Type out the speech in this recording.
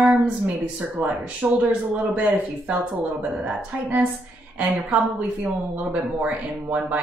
Arms, maybe circle out your shoulders a little bit if you felt a little bit of that tightness, and you're probably feeling a little bit more in 1 by